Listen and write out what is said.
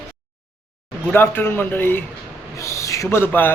Good afternoon मंडळी, शुभ दुपार.